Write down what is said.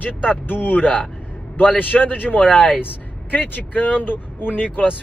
Ditadura do Alexandre de Moraes, criticando o Nikolas.